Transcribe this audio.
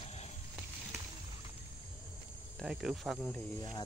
Tới cử phân thì.